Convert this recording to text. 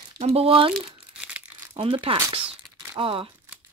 Number 1 on the packs are.